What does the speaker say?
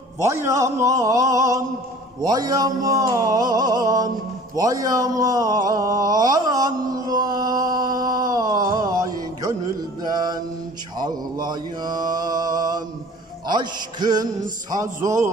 Vay aman, vay aman, vay aman, vay. Gönülden çağlayan aşkın sazı.